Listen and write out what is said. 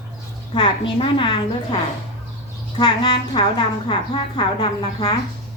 ค่ะมีหน้านางด้วยค่ะ ค่ะงานขาวดำค่ะ ผ้าขาวดำนะคะ